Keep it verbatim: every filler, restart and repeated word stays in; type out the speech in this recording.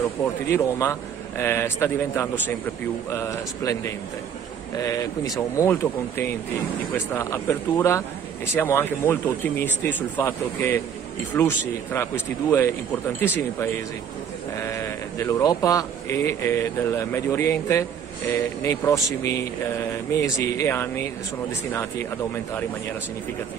Aeroporti di Roma eh, sta diventando sempre più eh, splendente. Eh, quindi siamo molto contenti di questa apertura e siamo anche molto ottimisti sul fatto che i flussi tra questi due importantissimi paesi eh, dell'Europa e eh, del Medio Oriente eh, nei prossimi eh, mesi e anni sono destinati ad aumentare in maniera significativa.